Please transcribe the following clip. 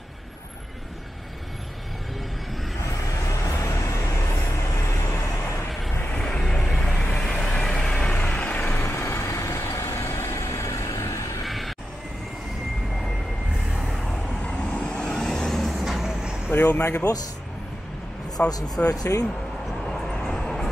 The old Megabus, 2013.